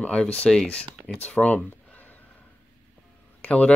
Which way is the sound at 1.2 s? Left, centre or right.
Left.